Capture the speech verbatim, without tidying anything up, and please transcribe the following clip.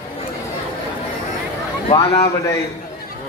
Panavadai.